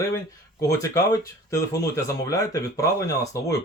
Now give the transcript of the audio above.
Гривень. Кого цікавить, телефонуйте, замовляйте, відправлення у нас новою.